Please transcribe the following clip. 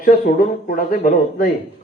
पक्ष सोडून कोणाचंही भलं होत नाही.